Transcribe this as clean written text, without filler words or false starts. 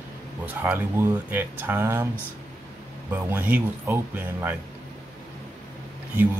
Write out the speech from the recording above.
Was Hollywood at times, but when he was open, like, he